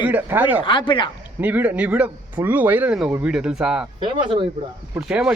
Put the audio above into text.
Video కాదు. ఆపిరా. నీ video full viral అయింది ఒక వీడియో తెలుసా? ఫేమస్ ఇప్పుడు. ఇప్పుడు ఫేమస్.